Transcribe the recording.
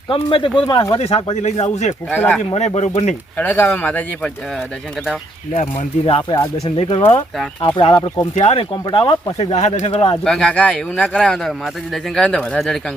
ગમે તે ગોતમાં હોતી શાકભાજી લઈને આવું છે. ભૂખ લાગી મને બરોબર નહીં. હેડો કે હવે માતાજી પર દર્શન કરતા આવો. એટલે મંદિરે આપણે આ દર્શન નહીં કરવા. આપણે હાલ આપણે કોમથી આવે ને કોમ પટાવવા પછી જાહે દર્શન કરવા. પણ કાકા, એવું ના કરાય તો માતાજી દર્શન કરે ને તો વધારે જડી.